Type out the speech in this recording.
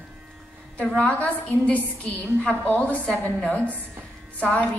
The ragas in this scheme have all the 7 notes, Sa, Re,